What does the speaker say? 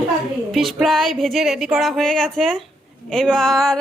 Fish fry ভেজে ready করা হয়ে গেছে। এবার।